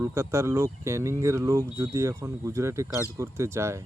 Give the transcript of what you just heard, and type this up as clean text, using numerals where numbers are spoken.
কলকাতার লোক, ক্যানিংয়ের লোক যদি এখন গুজরাটে কাজ করতে যায়।